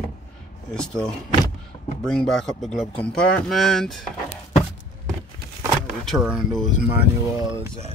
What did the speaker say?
is to bring back up the glove compartment, return those manuals.